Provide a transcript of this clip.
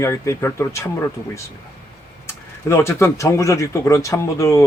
때문에 별도로 참모를 두고 있습니다. 근데 어쨌든 정부 조직도 그런 참모들.